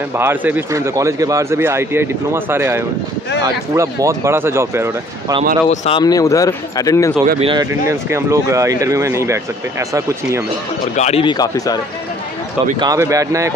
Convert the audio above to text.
बाहर से भी स्टूडेंट्स, कॉलेज के बाहर से भी ITI diploma सारे आए हुए हैं। आज पूरा बहुत बड़ा सा जॉब फेयर हो रहा है। और हमारा वो सामने उधर अटेंडेंस हो गया, बिना अटेंडेंस के हम लोग इंटरव्यू में नहीं बैठ सकते, ऐसा कुछ नियम है। और गाड़ी भी काफ़ी सारे। तो अभी कहाँ पे बैठना है,